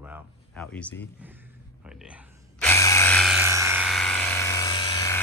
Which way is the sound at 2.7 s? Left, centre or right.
Centre.